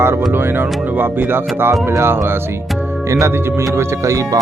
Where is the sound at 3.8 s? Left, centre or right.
Right.